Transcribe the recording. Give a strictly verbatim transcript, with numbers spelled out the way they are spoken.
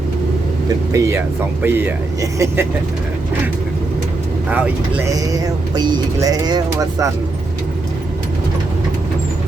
เป็นปีอ่ะสองปีอ่ะอย่างเงี้ย เอาอีกแล้ว ปีอีกแล้ววัสัน